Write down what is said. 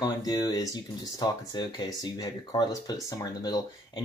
Going to do is you can just talk and say, okay, so you have your card, let's put it somewhere in the middle, and